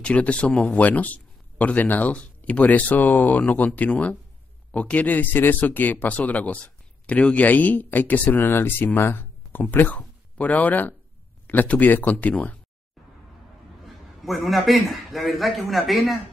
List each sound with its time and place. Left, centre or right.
0.0 s a man's voice: left
14.2 s a man's voice: centre